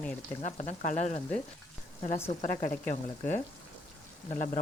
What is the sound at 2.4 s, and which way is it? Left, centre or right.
Speech, left.